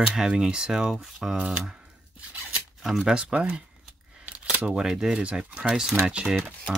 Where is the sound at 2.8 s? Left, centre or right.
Centre.